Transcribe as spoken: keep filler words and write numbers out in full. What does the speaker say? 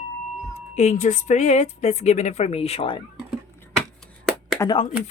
Angel Spirit, let's give an information. Ano ang